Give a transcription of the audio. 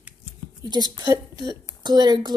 You just put the glitter glue.